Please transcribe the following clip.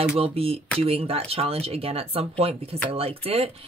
I will be doing that challenge again at some point because I liked it.